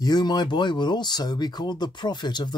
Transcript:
You, my boy, will also be called the prophet of the